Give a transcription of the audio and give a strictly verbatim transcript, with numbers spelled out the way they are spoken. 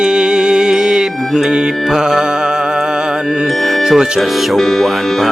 พนิพพานชั่วชัชวาน